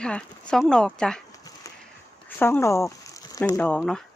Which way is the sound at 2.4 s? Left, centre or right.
Centre.